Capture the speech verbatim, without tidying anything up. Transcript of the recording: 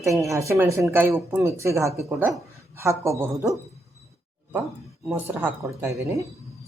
ತೆಂಗಿ ಹಸಿಮೆಣಸಿನ್ಕಾಯಿ, ಉಪ್ಪು ಮಿಕ್ಸಿಗೆ ಹಾಕಿ ಕೂಡ ಹಾಕ್ಕೋಬಹುದು. ಸ್ವಲ್ಪ ಮೊಸರು ಹಾಕ್ಕೊಳ್ತಾ ಇದ್ದೀನಿ.